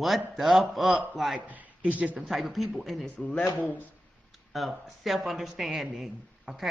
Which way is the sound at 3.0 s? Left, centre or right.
Left.